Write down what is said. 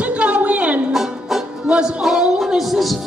To go in was old Mrs.